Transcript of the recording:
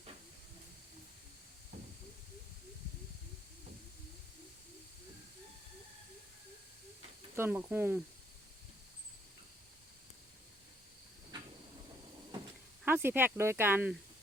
ต้นบักฮุง เฮาสิแพ็กโดยการ